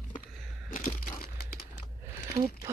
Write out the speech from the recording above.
Hop.